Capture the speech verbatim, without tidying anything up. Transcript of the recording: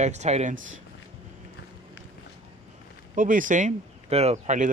X Titans will be same, pero probably.